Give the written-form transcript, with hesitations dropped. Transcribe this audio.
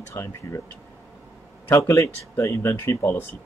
Time period. Calculate the inventory policy.